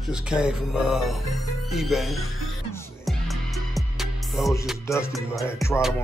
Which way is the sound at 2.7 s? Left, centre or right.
Centre.